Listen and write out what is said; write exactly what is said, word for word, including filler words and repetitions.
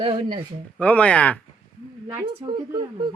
ও মায়া। Light.